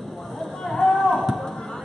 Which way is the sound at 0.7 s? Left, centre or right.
Centre.